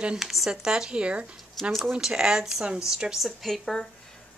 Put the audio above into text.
And set that here. And I'm going to add some strips of paper.